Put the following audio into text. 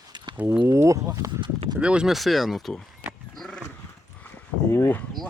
О, де возьми сену ту. О.